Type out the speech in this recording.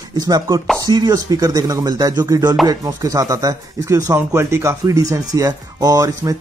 इसमें आपको stereo speaker देखने को मिलता है जो कि डॉल्बी एटमॉस के साथ आता है। इसकी साउंड क्वालिटी काफी डिसेंट सी है और इसमें।